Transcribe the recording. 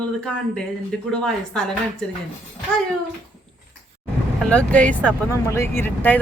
കാണണ്ടേ? എന്റെ കൂടെ വായ സ്ഥലം കാണിച്ചത് ഞാൻ. അയ്യോ, ഹലോ ഗൈസ്, അപ്പൊ നമ്മൾ ഇരുട്ടായത്.